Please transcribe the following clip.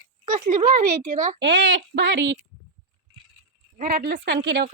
कसली भारी आहे ती ना. ए भारी, घरात लुस्कान केल्यावर.